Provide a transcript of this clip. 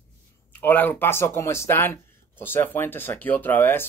Hola, grupazo, ¿cómo están? José Fuentes aquí otra vez.